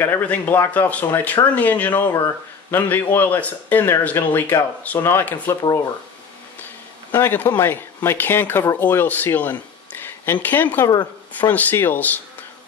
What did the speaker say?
Got everything blocked off, so when I turn the engine over, none of the oil that's in there is going to leak out. So now I can flip her over. Now I can put my CamCover oil seal in. And CamCover front seals